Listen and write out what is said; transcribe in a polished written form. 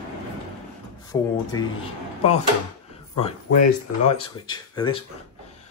For the bathroom. Right, where's the light switch for this one?